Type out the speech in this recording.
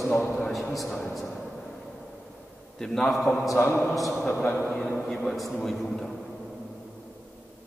Nordreich Israel sein. Dem Nachkommen Salomos verbleibt jeweils nur Juda.